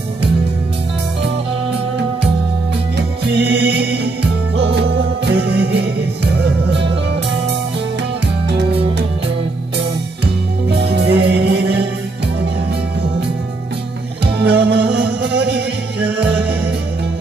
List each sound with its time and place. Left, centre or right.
3.3 s music: right
10.7 s music: right
14.4 s music: right
16.1 s music: centre